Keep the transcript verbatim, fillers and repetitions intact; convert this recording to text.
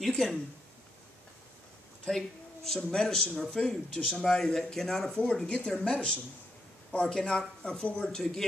You can take some medicine or food to somebody that cannot afford to get their medicine or cannot afford to get.